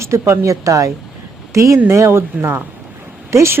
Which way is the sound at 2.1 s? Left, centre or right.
Right.